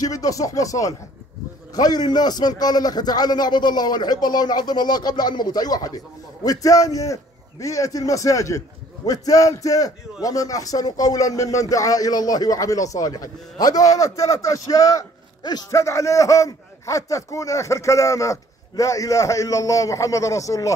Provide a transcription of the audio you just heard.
بده صحبة صالحة. خير الناس من قال لك تعالى نعبد الله ونحب الله ونعظم الله قبل أن نموت، أي واحدة. والثانية بيئة المساجد. والثالثة ومن أحسن قولا ممن دعا إلى الله وعمل صالحا. هذول الثلاث أشياء اشتد عليهم حتى تكون آخر كلامك لا إله إلا الله محمد رسول الله.